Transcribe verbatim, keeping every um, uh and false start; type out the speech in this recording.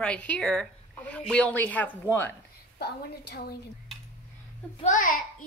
Right here, we only have one. But I want to tell you. But.